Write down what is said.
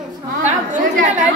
ହଁ।